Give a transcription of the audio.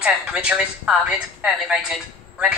Temperature is a bit elevated.